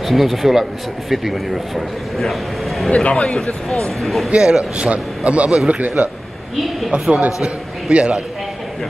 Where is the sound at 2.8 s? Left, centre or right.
Left.